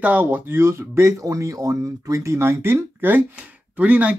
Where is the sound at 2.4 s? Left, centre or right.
Right.